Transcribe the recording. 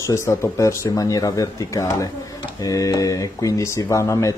È stato perso in maniera verticale, quindi si vanno a mettere.